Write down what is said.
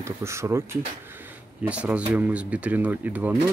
Такой широкий. Есть разъем USB 3.0 и 2.0.